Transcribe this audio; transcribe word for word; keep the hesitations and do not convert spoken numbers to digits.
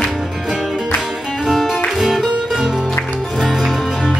(no speech)